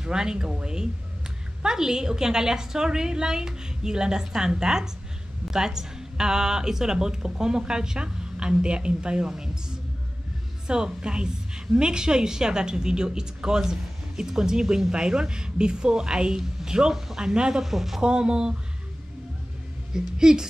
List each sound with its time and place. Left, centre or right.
0.0 s speech: centre
9.3 s a sound: centre
10.7 s a woman's voice: right; by 18.0 s centre
18.0 s a woman's voice: right
19.9 s speech: centre